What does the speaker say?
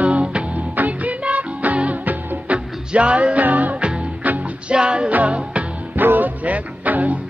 Jah love, Jah love, protect us.